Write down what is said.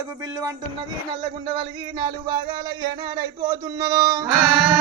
Bill అంటున్నది నల్లగుండ వలిగి నాలుగు భాగాల ఏనాడైపోతున్నదో.